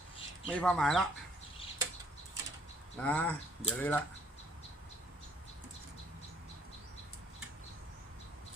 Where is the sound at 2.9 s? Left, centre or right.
Centre.